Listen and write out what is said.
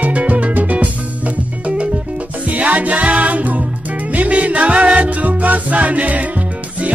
Si haja yangu mimi na wewe tukosane.